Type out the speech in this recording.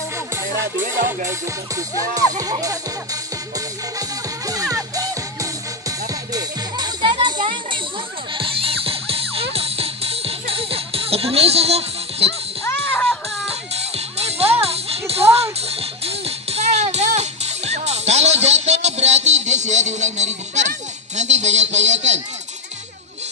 Ora duwe tau gawe kardus. Udah, jangan ribut. Tepungnya satu. Ibu. Kalau jatuh berarti des ya, diulang dari depan. Nanti banyak-banyakan.